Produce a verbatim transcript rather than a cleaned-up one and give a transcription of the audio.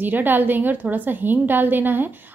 जीरा डाल देंगे और थोड़ा सा हींग डाल देना है।